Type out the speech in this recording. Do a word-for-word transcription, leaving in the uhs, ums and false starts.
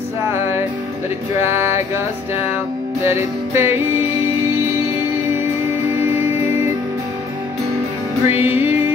Side, let it drag us down, let it fade. Breathe.